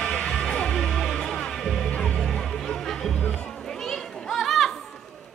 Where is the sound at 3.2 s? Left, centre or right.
Left.